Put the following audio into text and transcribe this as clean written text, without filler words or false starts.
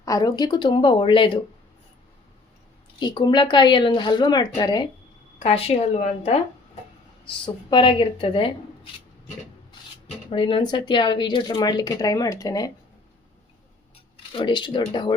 ಆರೋಗ್ಯಕ್ಕೂ ತುಂಬ ಒಳ್ಳೆಯದು. ಈ ಕುಂಬಳಕಾಯಿಯಲ್ಲೊಂದು ಹಲ್ವ ಮಾಡ್ತಾರೆ, ಕಾಶಿ ಹಲ್ವ ಅಂತ, ಸೂಪರಾಗಿರ್ತದೆ ನೋಡಿ. ಇನ್ನೊಂದು ಸತಿ ಆ ವಿಡಿಯೋ ಮಾಡಲಿಕ್ಕೆ ಟ್ರೈ ಮಾಡ್ತೇನೆ. ನೋಡಿ, ಎಷ್ಟು ದೊಡ್ಡ.